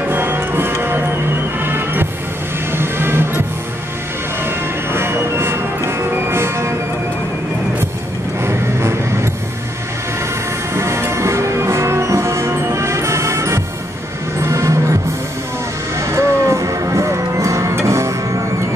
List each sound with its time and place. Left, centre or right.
0.1 s music: right
4.5 s music: right
8.5 s vehicle: right
10.7 s music: right
16.0 s music: right